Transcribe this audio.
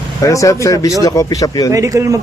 Ano self-service na coffee shop yun? Pwede ka rin.